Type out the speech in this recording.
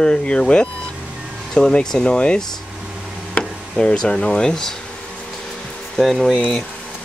You're with till it makes a noise. There's our noise. Then we